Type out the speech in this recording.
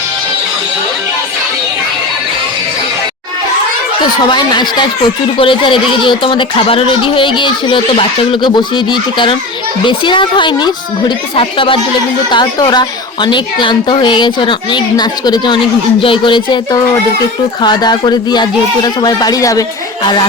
তো সবাই নাচ টাচ প্রচুর করেছে। আর এদিকে যেহেতু আমাদের খাবারও রেডি হয়ে গিয়েছিল, তো বাচ্চাগুলোকে বসিয়ে দিয়েছি, কারণ বেশি রাত হয়নি, ঘড়িতে 7টা বাজছিল, কিন্তু তাও তো ওরা অনেক ক্লান্ত হয়ে গেছে, ওরা অনেক নাচ করেছে, অনেক এনজয় করেছে। তো ওদেরকে একটু খাওয়া দাওয়া করে দিই, আর যেহেতু ওরা সবাই বাড়ি যাবে আর।